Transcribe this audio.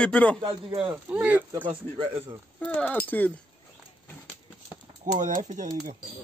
You know. Yep. Step asleep right there, sir. Yeah, dude. Cool, I forget you go.